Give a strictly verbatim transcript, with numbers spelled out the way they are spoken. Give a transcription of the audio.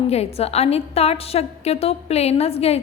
घ्यायचं आणि ताट शक्यतो प्लेनच घ्यायचं.